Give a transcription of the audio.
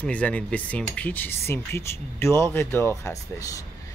می‌زنید به سیمپیچ، سیمپیچ داغ داغ هستش.